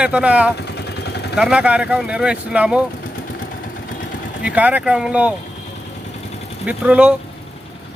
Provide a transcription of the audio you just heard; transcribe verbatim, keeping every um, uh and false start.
ఎత్తున ధర్నా కార్యక్రమం నిర్వహిస్తున్నాము. ఈ కార్యక్రమంలో మిత్రులు.